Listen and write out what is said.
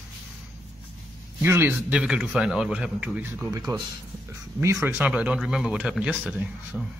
Usually it's difficult to find out what happened 2 weeks ago because me, for example, I don't remember what happened yesterday. So.